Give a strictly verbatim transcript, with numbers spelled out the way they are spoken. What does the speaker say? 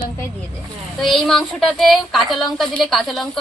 লঙ্কাই দিয়ে দে। তো এই মাংসটাতে কাঁচা লঙ্কা দিলে কাঁচা লঙ্কা।